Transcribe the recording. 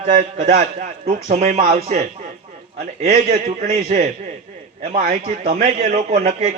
કદાચ ટૂંક સમયમાં આવશે અને એ જે ચૂંટણી છે એમાં અહીંથી તમે જે લોકો નક્કી.